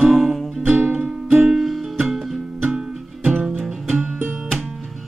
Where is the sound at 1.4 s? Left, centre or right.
Centre.